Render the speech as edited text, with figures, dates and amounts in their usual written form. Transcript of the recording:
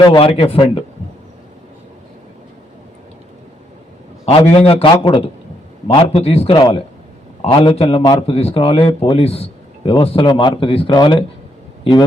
వారికే ఫ్రెండ్. ఆ విధంగా కాకూడదు. మార్పు తీసుకురావాలి, ఆలోచనలో మార్పు తీసుకురావాలి, పోలీస్ వ్యవస్థలో మార్పు తీసుకురావాలి. ఈ